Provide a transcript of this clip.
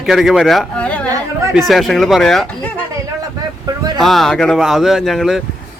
ഇടയ്ക്കിടയ്ക്ക് വരാ, വിശേഷങ്ങൾ പറയാ. ആ കട അത് ഞങ്ങൾ.